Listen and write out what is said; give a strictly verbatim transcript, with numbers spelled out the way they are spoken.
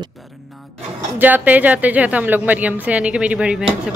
जाते जाते जो है तो हम लोग मरियम से, यानी कि मेरी बड़ी बहन से।